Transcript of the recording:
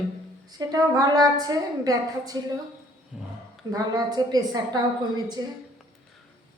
সেটাও ভালো আছে, ব্যথা ছিল, ভালো আছে, প্রেশারটাও কমেছে।